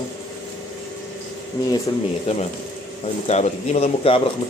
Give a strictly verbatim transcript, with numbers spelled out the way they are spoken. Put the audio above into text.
مية في المية تمام. هذه المكعبات القديمة، هذا المكعب رقم.